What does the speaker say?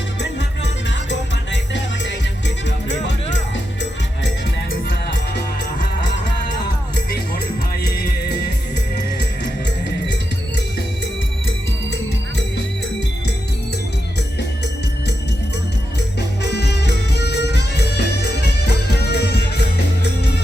เป็นหักน้องหนาพอปานใดแต่ว่าใจยังคิดเพื่อพี่บ่มี ให้แต่งสา ที่คนไทย